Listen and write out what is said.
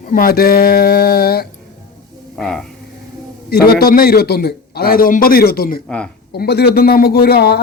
മറ്റേ 21 21, അതായത് 9:21. 9:21 നമുക്കൊരു.